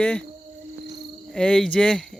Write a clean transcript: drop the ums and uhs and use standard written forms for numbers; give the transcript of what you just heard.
এই যে।